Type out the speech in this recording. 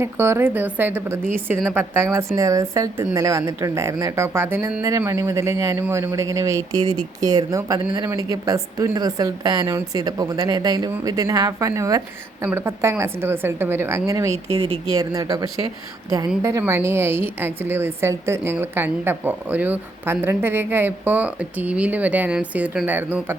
കുറേ ദിവസമായിട്ട് പ്രതീക്ഷിച്ചിരുന്ന 10ാം ക്ലാസ്സിന്റെ റിസൾട്ട് ഇന്നലെ വന്നിട്ടുണ്ടായിരുന്നു കേട്ടോ. 11:30 മണി മുതൽ ഞാനും മോനും കൂടെ ഇങ്ങനെ വെയിറ്റ് ചെയ്തിരിക്കുകയായിരുന്നു. 11:30 മണിക്ക് പ്ലസ് ടുവിന്റെ റിസൾട്ട് അനൗൺസ് ചെയ്തപ്പോൾ മുതൽ ഏതായാലും within half an hour നമ്മുടെ 10ാം ക്ലാസ്സിന്റെ റിസൾട്ട് വരും, അങ്ങനെ വെയിറ്റ് ചെയ്തിരിക്കുകയായിരുന്നു കേട്ടോ. പക്ഷേ 2:30 മണിയായി ആക്ച്വലി റിസൾട്ട് ഞങ്ങൾ കണ്ടപ്പോൾ. ഒരു 12:30 ആയപ്പോൾ TV-യിൽ വരെ അനൗൺസ് ചെയ്തിട്ടുണ്ടായിരുന്നു.